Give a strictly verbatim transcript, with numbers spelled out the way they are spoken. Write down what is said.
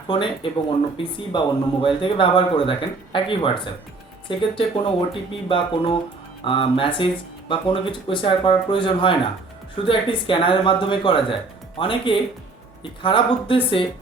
ফোনে এবং অন্য পিসি বা অন্য মোবাইল থেকে ব্যবহার করে থাকেন একই হোয়াটসঅ্যাপ। সেক্ষেত্রে কোনো ওটিপি বা কোনো মেসেজ বা কোনো কিছু শেয়ার করার প্রয়োজন হয় না, শুধু একটি স্ক্যানারের মাধ্যমে করা যায়। অনেকে এই খারাপ উদ্দেশ্যে।